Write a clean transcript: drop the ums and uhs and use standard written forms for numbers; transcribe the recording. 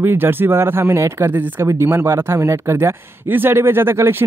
भी जर्सी वगैरह था मैंने ऐड कर दिया, जिसका भी डिमांड वगैरह था मैंने ऐड कर दिया। इस साइड पे ज़्यादा कलेक्शन।